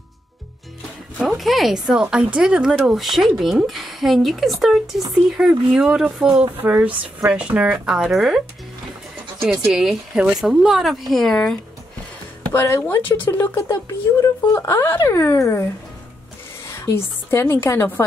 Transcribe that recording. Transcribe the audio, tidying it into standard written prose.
Okay, so I did a little shaving and you can start to see her beautiful first Freshner udder. You can see it was a lot of hair, but I want you to look at the beautiful udder. She's standing kind of funny.